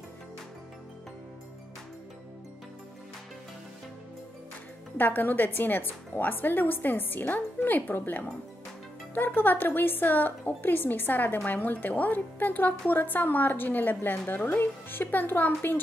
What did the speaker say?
Dacă nu dețineți o astfel de ustensilă, nu-i problemă. Doar că va trebui să opriți mixarea de mai multe ori pentru a curăța marginile blenderului și pentru a împinge.